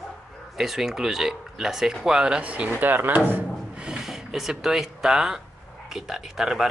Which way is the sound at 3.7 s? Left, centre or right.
Centre.